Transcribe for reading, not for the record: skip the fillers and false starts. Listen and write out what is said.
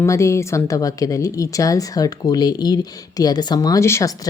ನಿಮ್ಮದೇ ಸ್ವಂತ ವಾಕ್ಯದಲ್ಲಿ ಈ ಚಾರ್ಲ್ಸ್ ಹರ್ಟ್ ಕೂಲೆ ಈ ರೀತಿಯಾದ ಸಮಾಜಶಾಸ್ತ್ರ.